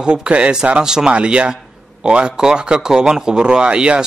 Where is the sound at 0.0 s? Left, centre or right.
Centre.